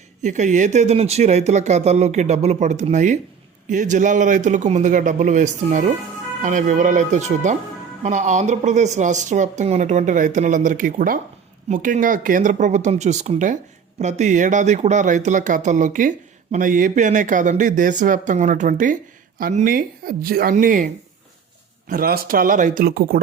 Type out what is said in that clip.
ఇక ఏ తేదీ నుంచి రైతుల ఖాతాల్లోకి డబ్బులు పడుతున్నాయి, ఏ జిల్లాల రైతులకు ముందుగా డబ్బులు వేస్తున్నారు అనే వివరాలు అయితే చూద్దాం. మన ఆంధ్రప్రదేశ్ రాష్ట్ర వ్యాప్తంగా ఉన్నటువంటి రైతన్నులందరికీ కూడా ముఖ్యంగా కేంద్ర ప్రభుత్వం చూసుకుంటే ప్రతి ఏడాది కూడా రైతుల ఖాతాల్లోకి మన ఏపీ అనే కాదండి, దేశవ్యాప్తంగా ఉన్నటువంటి అన్ని రాష్ట్రాల రైతులకు కూడా.